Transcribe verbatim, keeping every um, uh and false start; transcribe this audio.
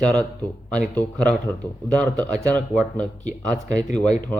विचारात येतो आणि तो खरा ठरतो. उदाहरणार्थ, अचानक वाटणं की आज काहीतरी वाईट होणार.